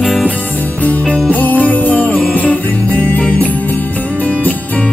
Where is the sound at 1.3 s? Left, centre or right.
Left.